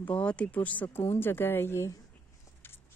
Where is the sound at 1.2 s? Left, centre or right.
Left.